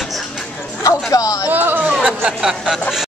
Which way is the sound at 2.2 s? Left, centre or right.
Centre.